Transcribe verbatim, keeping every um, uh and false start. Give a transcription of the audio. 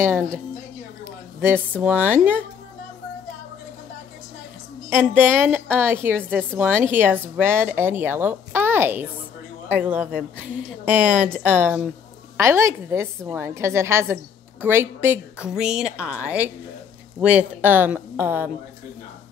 And this one. And then uh, here's this one. He has red and yellow eyes. I love him. And um, I like this one 'cause it has a great big green eye with, um, um,